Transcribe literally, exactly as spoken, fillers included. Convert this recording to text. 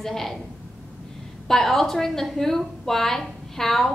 Ahead. By altering the who, why, how,